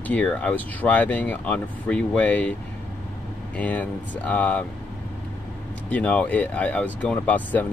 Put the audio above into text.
Gear. I was driving on the freeway, and you know, I was going about 70.